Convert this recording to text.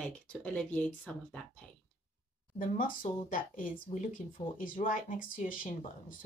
To alleviate some of that pain. The muscle that is we're looking for is right next to your shin bone.